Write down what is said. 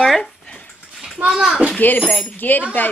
Mama. Get it, baby. Get it, baby.